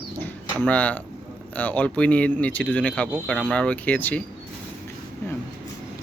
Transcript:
আমরা অল্পই নিয়ে নিচ্ছি, দুজনে খাবো, কারণ আমরা আরও খেয়েছি। হ্যাঁ।